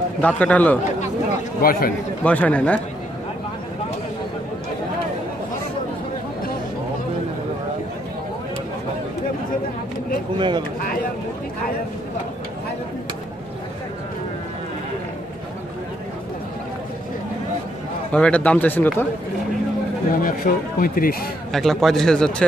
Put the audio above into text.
দাঁত কাটা হলো? বয়স হয়নি। বয়স হয় নাই না? কমে গেল। বাবা, এটার দাম চাইছেন কত? দাম 135। 1,35,000 যাচ্ছে।